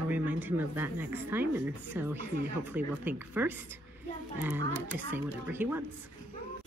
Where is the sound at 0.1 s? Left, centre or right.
Centre.